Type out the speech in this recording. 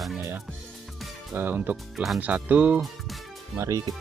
Ya. Untuk lahan satu, mari kita.